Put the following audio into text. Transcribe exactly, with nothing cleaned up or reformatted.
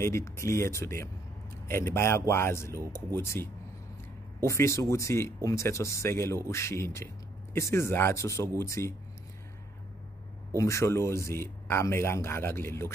Made it clear to them and bayakwazi lokhu ukuthi ufisa ukuthi umthetho sisekelo ushintshe. Isizathu sokuthi uMsholozi ame kangaka kuleli.